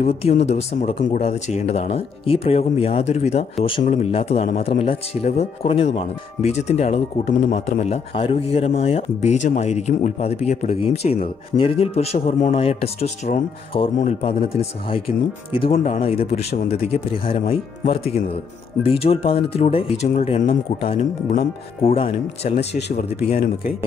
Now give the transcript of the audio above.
21 ദിവസം മുടക്കം കൂടാതെ ചെയ്യേണ്ടതാണ്. ഈ പ്രയോഗം യാതൊരുവിധ ദോഷങ്ങളും ഇല്ലാത്തതാണ്. മാത്രമല്ല ചിലവ് കുറഞ്ഞതുമാണ്. ബീജത്തിന്റെ അളവ് കൂട്ടുമെന്ന് മാത്രമല്ല ആരോഗ്യകരമായ ബീജമായിരിക്കും ഉൽപ്പാദിപ്പിക്കപ്പെടുകയും ചെയ്യുന്നത്. ഞെരിഞ്ഞിൽ പുരുഷ ഹോർമോണായ ടെസ്റ്റോസ്റ്ററോൺ ഹോർമോൺ ഉൽപ്പാദനത്തിന് സഹായിക്കുന്നു. ഇതുകൊണ്ടാണ് ഇത് പുരുഷ വന്ധ്യതയ്ക്ക് പരിഹാരമായി വർത്തിക്കുന്നത്. ബീജോത്പാദനത്തിലൂടെ ബീജങ്ങളുടെ എണ്ണം കൂട്ടാനും ഗുണം കൂടാനും ചലനശേഷി വർദ്ധിപ്പിക്കാനുമൊക്കെ.